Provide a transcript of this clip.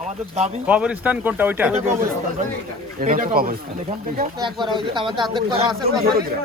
আমাদের দাবি। কবরস্থান কোনটা? ওইটা? এটা কবরস্থান। এখান থেকে একবার ওই আমাদের অর্ধেক করা আছে।